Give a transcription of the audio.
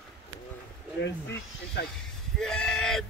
Chelsea inside.